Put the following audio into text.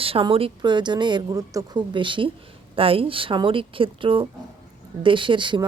সামরিক প্রয়োজনে এর গুরুত্ব খুব বেশি, তাই সামরিক ক্ষেত্র দেশের সীমা।